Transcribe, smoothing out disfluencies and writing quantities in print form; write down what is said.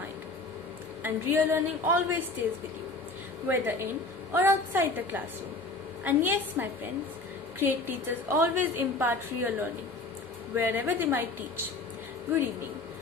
Mind. And real learning always stays with you, whether in or outside the classroom. And yes, my friends, great teachers always impart real learning, wherever they might teach. Good evening.